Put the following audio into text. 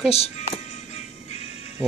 Focus.